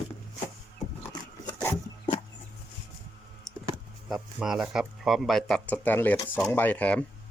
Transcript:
ครับมาแล้วครับ พร้อมใบตัดสแตนเลส2ใบแถม